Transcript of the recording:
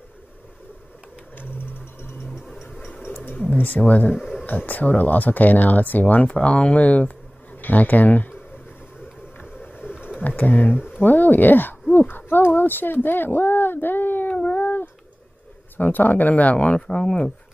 At least it wasn't a total loss. Okay, now let's see. One wrong move. And I can, whoa, yeah. Woo, oh, shit, damn, what, damn, bro. That's what I'm talking about. One wrong move.